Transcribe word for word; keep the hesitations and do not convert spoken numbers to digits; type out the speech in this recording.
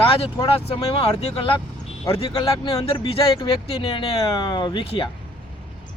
આજ થોડા જ સમયમાં અડધી કલાક અડધી કલાકની અંદર બીજા એક વ્યક્તિને એણે અ, વીખ્યા.